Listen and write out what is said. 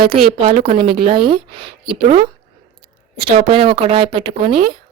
అయితే ఈ పాలు కొన్ని మిగిలాయి. ఇప్పుడు స్టవ్ పైన ఒక కడాయి పెట్టుకొని.